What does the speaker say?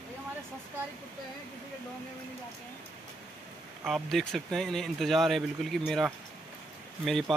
ये हमारे संस्कारी कुत्ते हैं, किसी के डोंगे में नहीं जाते हैं। आप देख सकते हैं इन्हें इंतज़ार है बिल्कुल कि मेरे पास।